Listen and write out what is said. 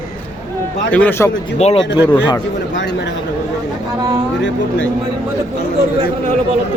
এগুলো সব বলদ গরুর হাট। রেপোর্ট নাই।